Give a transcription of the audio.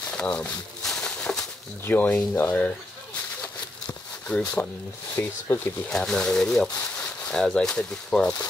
Join our group on Facebook if you have not already. As I said before, I'll